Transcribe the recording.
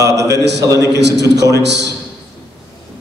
The Venice Hellenic Institute Codex.